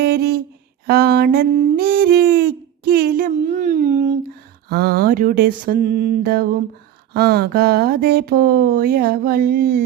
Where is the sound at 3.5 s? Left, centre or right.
Right.